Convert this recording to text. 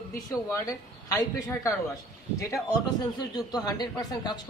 2400 ওয়াটের high pressure car wash, যেটা auto sensor যুক্ত, 100% কাজ।